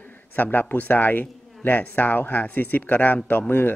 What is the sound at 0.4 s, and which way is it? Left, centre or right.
A man's voice, left.